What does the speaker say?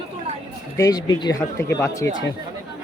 দেশ বিক্রির হাত থেকে বাঁচিয়েছে।